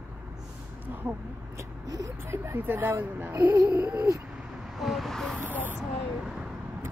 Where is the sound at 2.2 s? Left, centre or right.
Right.